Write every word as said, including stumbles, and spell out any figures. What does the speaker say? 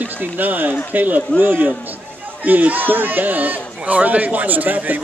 sixty-nine, Caleb Williams. It's third down. Oh, are they? Spotted about the